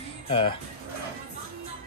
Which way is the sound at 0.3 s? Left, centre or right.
Centre.